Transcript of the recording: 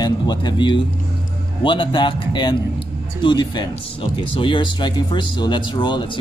And what have you? 1 attack and 2 defense. Okay, so you're striking first, so let's roll. Let's see.